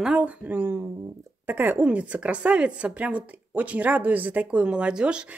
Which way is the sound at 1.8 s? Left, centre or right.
Right.